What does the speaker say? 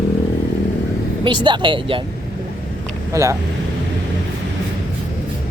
May isda kaya dyan? Wala.